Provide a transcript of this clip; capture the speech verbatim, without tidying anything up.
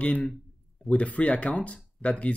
In with a free account that gives